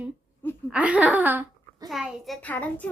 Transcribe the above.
아. 자, 이제 다른 친구.